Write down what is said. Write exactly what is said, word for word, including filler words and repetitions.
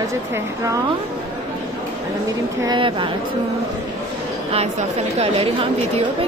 تهران. الان می‌ریم که براتون از داخل گالری هم ویدیو.